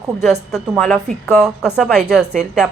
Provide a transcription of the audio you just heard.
खूप जास्त तुम्हाला फिक्कं कसं पाहिजे असेल त्या.